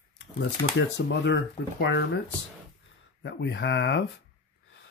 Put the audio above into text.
Let's look at some other requirements that we have.